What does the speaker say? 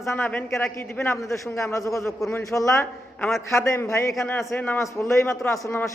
জানাবেন কেরা কি দিবেন, আপনাদের সঙ্গে আমরা যোগাযোগ করবো ইনশাল্লাহ। আমার খাদেম ভাই এখানে আছে, নামাজ পড়লেই মাত্র আসর নামাজ।